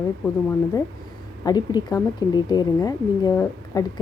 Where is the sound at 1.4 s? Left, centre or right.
Centre.